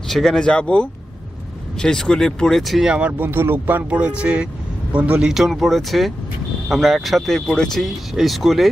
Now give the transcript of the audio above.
সেখানে যাব। সেই স্কুলে পড়েছি, আমার বন্ধু লোকমান পড়েছে, বন্ধু লিটন পড়েছে, আমরা একসাথে পড়েছি এই স্কুলে।